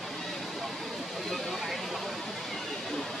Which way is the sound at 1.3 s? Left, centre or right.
Centre.